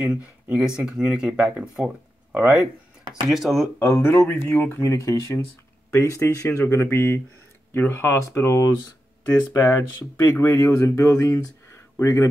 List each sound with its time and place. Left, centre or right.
0.0 s speech: centre
2.5 s a sound: right
3.3 s speech: centre
3.8 s speech: left